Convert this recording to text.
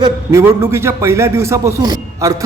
निवडणुकीच्या पहिल्या दिवसापासून अर्थ.